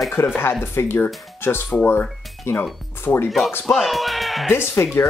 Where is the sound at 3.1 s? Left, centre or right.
Left.